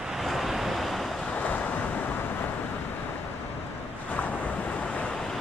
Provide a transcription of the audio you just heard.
(no speech)